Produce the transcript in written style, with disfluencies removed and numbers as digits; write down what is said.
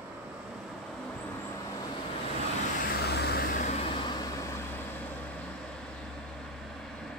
(no speech)